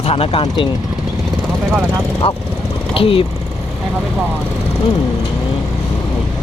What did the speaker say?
ถานการณ์จริง เขาไปก่อนแล้วครับ เอาขี่ ให้เขาไปก่อน อืม